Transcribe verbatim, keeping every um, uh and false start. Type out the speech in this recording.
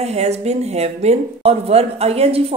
Has been, have been और verb I N G.